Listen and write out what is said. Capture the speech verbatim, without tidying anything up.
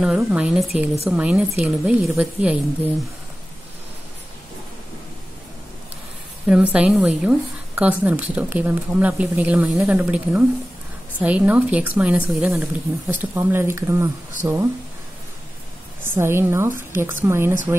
வரும்? மைனஸ் ஏழு. So minus ஏழு பை இருபத்தி ஐந்து. இப்போ நம்ம சைன் ஒய்யும் காசும் கண்டுபிடிச்சிட்டோம். ஓகே, நம்ம ஃபார்முலா அப்ளை பண்ணிக்கலாமா? என்ன கண்டுபிடிக்கணும்? Sine of x minus y தான் கண்டுபிடிக்கணும். First formula எழுதிக்கணுமா? So sine of x minus y.